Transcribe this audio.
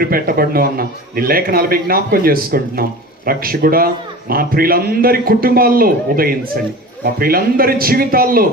పెట్టబడును అన్న నీ లేఖనాలు మేము జ్ఞాపకం చేసుకుంటున్నాం. రక్షకుడా, మా ప్రియులందరి కుటుంబాల్లో ఉదయించండి, మా ప్రియులందరి జీవితాల్లో.